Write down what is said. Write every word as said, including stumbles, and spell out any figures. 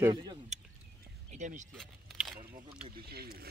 এটা মিষ্টি।